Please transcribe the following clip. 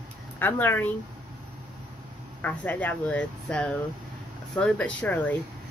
I'm learning. I said I would, so slowly but surely.